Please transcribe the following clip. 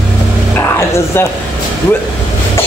Ah, das ist ja.